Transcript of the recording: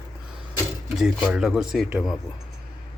যে কয়েলটা করছি এটা মাপবো।